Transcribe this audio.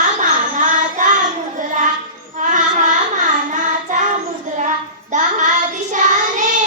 मानाचा मुजरा, हा हा मानाचा मुजरा. दहा दिशाने.